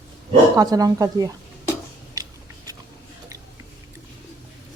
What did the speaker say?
কাঁচা লঙ্কা দিয়ে।